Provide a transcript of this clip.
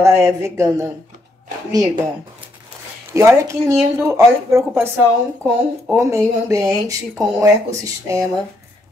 Ela é vegana. Amiga. E olha que lindo, olha que preocupação com o meio ambiente, com o ecossistema.